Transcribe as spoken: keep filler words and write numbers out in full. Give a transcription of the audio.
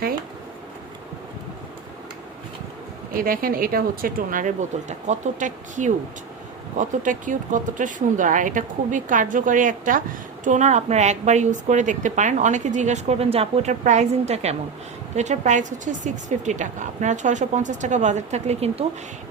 এই দেখেন, এটা হচ্ছে টোনারের বোতলটা, কতটা কিউট, কতটা কিউট, কতটা সুন্দর। আর এটা খুবই কার্যকরী একটা টোনার, আপনারা একবার ইউজ করে দেখতে পারেন। অনেকে জিজ্ঞেস করবেন যে আপু, এটার প্রাইজিংটা কেমন? তো এটার প্রাইস হচ্ছে সিক্স ফিফটি টাকা। আপনারা ছয়শো পঞ্চাশ টাকা বাজেট থাকলে কিন্তু।